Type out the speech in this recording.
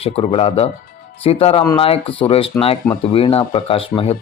ಶಿಕ್ಷಕರುಗಳಾದ ಸೀತಾರಾಮ್ ನಾಯ್ಕ್, ಸುರೇಶ್ ನಾಯ್ಕ್ ಮತ್ತು ವೀಣಾ ಪ್ರಕಾಶ್ ಮೆಹ್ತಾ.